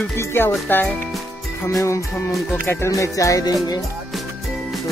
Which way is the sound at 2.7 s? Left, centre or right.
Left.